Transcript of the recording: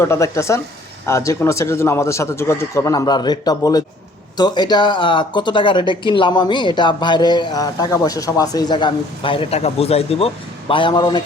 দেখতেছেন, যে কোনো সেটের জন্য আমাদের সাথে যোগাযোগ করবেন, আমরা রেটটা বলে। তো এটা কত টাকা রেটে কিনলাম আমি, এটা বাইরে টাকা পয়সা সব আছে এই জায়গায়, আমি বাইরে টাকা বুঝাই দিব। ভাই আমার অনেক।